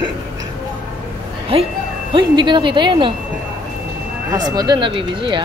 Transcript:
Ay! Ay, hindi ko nakita yan ah. Has mo dun ah, BBG ah.